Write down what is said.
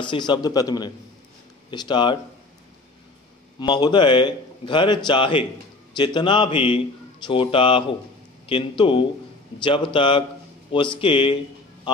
80 शब्द प्रति minute. Start. महोदय, घर चाहे जितना भी छोटा हो, किंतु जब तक उसके।